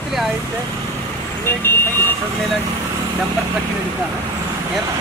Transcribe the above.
ആദ്യത്തെ 2825 Ashok Leyland damper ട്രക്കിനെടുത്താണ്. കേരളത്തിൽ.